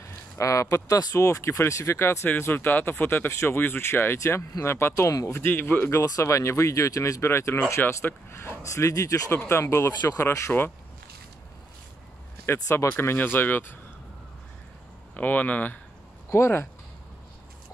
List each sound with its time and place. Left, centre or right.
0.4 s speech: left
2.4 s speech: left
3.3 s speech: left
3.5 s speech: left
5.0 s speech: left
5.3 s speech: left
5.9 s speech: left
9.5 s speech: left
10.5 s speech: centre
12.5 s speech: left
15.1 s speech: left
16.3 s speech: left